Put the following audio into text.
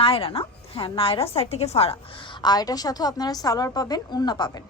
নায়রা না, হ্যাঁ নায়রা, সাইড থেকে ফাড়া। আর এটার সাথেও আপনারা সালোয়ার পাবেন, ওড়না পাবেন।